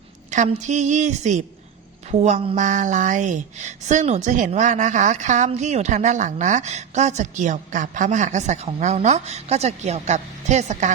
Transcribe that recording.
คำที่ 20 พวงมาลัย ซึ่งหนูจะเห็นว่านะคะคำที่อยู่ทางด้านหลังนะ ก็จะเกี่ยวกับพระมหากษัตริย์ของเราเนาะก็จะเกี่ยวกับเทศกาล